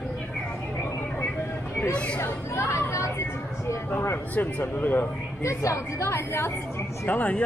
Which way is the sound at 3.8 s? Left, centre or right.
Left.